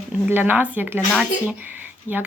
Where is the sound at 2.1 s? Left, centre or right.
Left.